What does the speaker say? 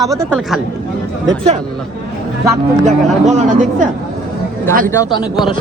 আবার তাহলে খালি দেখছেন, জাতটুক দেখেন আর গলাটা দেখছেন। গাড়িটাও তো অনেক বড়।